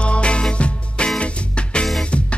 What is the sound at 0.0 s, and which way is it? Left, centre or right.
Music, left.